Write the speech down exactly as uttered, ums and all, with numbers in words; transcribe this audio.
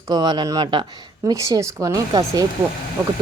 చేసుకోవాలన్నమాట. మిక్స్ చేసుకొని కాసేపు ఒక.